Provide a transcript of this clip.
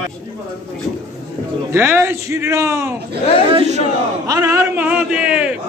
Jai Shri Ram, Jai Shri Ram, Har Har Mahadev.